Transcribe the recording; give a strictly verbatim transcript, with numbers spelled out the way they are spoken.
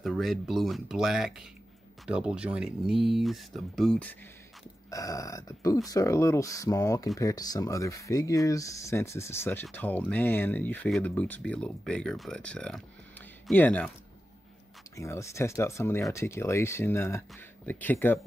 The red, blue, and black, double jointed knees, the boots. Uh, the boots are a little small compared to some other figures, since this is such a tall man, and you figure the boots would be a little bigger, but uh, yeah, no. You know, let's test out some of the articulation. Uh, the kick up.